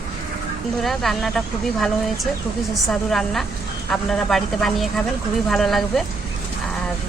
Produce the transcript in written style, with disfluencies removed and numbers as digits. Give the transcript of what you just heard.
বন্ধুরা, রান্নাটা খুবই ভালো হয়েছে, খুবই সুস্বাদু রান্না। আপনারা বাড়িতে বানিয়ে খাবেন, খুবই ভালো লাগবে। আর